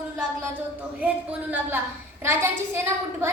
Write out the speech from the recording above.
बोलू लागला, जो तो हेच बोलू लागला. राजांची सेना मुठभर.